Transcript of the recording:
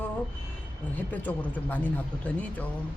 햇볕 쪽으로 좀 많이 놔두더니 좀.